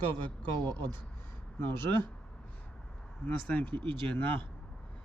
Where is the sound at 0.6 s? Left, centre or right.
Left.